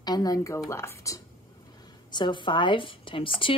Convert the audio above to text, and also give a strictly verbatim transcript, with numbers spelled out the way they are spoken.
and then go left. So five times two.